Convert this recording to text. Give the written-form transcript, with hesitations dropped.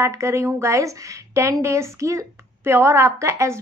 Start कर रही हूँ गाइज 10 डेज की प्योर आपका।